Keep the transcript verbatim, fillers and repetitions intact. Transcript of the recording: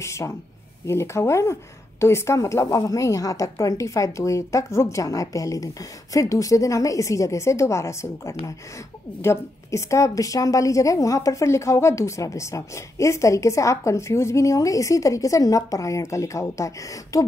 विश्राम, ये लिखा हुआ है ना, तो इसका मतलब अब हमें यहाँ तक पच्चीस दोहे तक रुक जाना है पहले दिन, फिर दूसरे दिन हमें इसी जगह से दोबारा शुरू करना है। जब इसका विश्राम वाली जगह वहां पर फिर लिखा होगा दूसरा विश्राम। इस तरीके से आप कंफ्यूज भी नहीं होंगे। इसी तरीके से नवपरायण का लिखा होता है। तो।